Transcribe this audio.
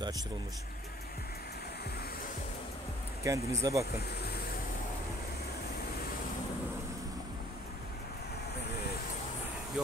Açtırılmış. Kendinize bakın. Evet.